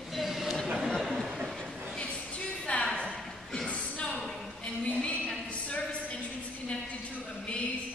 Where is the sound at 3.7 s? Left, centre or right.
Left.